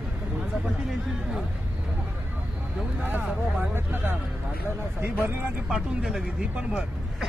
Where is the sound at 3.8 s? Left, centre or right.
Right.